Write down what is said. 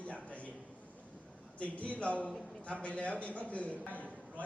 อยากจะเห็น สิ่งที่เราทำไปแล้วนี่ก็คือ